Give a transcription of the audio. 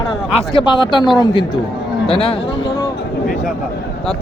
আজকে বাজারটা নরম কিন্তু, তাই না?